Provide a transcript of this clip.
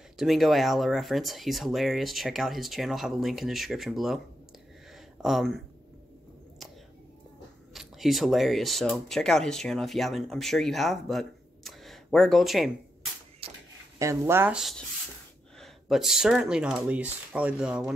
Domingo Ayala reference. He's hilarious. Check out his channel. Have a link in the description below. He's hilarious, so check out his channel if you haven't. I'm sure you have, but wear a gold chain. And last, but certainly not least, probably the one